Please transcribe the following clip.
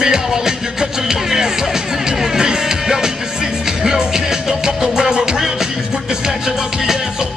Me how I leave you, cut your young ass up, leave you in peace. Now be deceased. Little kid, don't fuck around with real G's. Quick to snatch your ugly ass off.